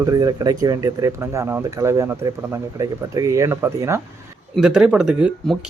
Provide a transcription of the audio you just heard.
ரீதியில் கிடைக்க வேண்டிய திரைப்படங்க. ஆனால் வந்து கலவையான திரைப்படம் தாங்க கிடைக்கப்பட்டிருக்கு. ஏன்னு பார்த்தீங்கன்னா இந்த திரைப்படத்துக்கு முக்கிய